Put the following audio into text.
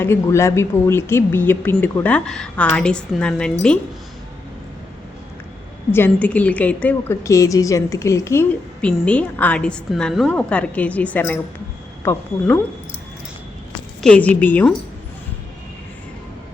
అలాగే గులాబీ పువ్వులకి బియ్య పిండి కూడా ఆడిస్తున్నానండి. జంతికలకైతే ఒక కేజీ జంతికలకి పిండి ఆడిస్తున్నాను. ఒక అర కేజీ శనగపప్పును, కేజీ బియ్యం.